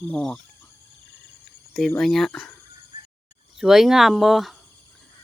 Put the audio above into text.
หมอก เต็มอะยะ สวยงามบ่